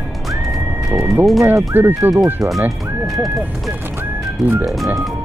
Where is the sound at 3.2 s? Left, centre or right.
Centre.